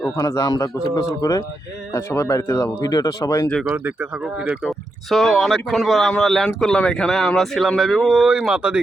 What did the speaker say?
ওখানে যা আমরা গোসল টোসল করে সবাই বাড়িতে যাবো। ভিডিওটা সবাই এনজয় করো, দেখতে থাকো ভিডিও। সো অনেকক্ষণ পর আমরা ল্যান্ড করলাম এখানে। আমরা ছিলাম মেবি ওই মাথা দিকে।